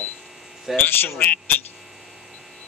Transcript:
Fast Sure happened.